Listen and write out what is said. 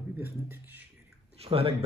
Bêxine Tirkî jî. Ji xwe hinek.